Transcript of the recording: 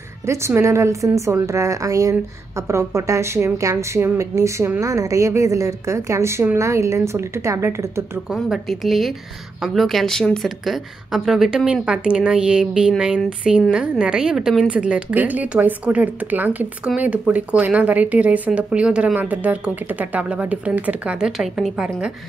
Rich மினரல்ஸ்ன்னு சொல்கிற iron, அப்புறம் potassium, calcium, மெக்னீஷியம்லாம் நிறையவே இதில் இருக்குது. கால்சியம்லாம் இல்லைன்னு சொல்லிட்டு டேப்லெட் எடுத்துகிட்ருக்கோம். பட் இதுலேயே அவ்வளோ கால்சியம்ஸ் இருக்குது. அப்புறம் விட்டமின் பார்த்தீங்கன்னா A, B9, சின்னு நிறைய விட்டமின்ஸ் இதில் இருக்குது. வீக்லி ட்வைஸ் கூட எடுத்துக்கலாம். கிட்ஸ்க்குமே இது பிடிக்கும். ஏன்னா வெரைட்டி ரைஸ் அந்த புளியோதரை மாதிரி தான் இருக்கும் கிட்டத்தட்ட, அவ்வளோவா டிஃப்ரென்ஸ் இருக்காது. ட்ரை பண்ணி பாருங்கள்.